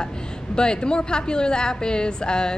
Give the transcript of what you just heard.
But the more popular the app is,